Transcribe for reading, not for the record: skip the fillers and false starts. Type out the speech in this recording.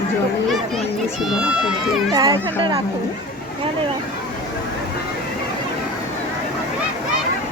জলে একটু নেমেছিলাম, কিন্তু স্নান করা হয়নি। এখানে রাখো।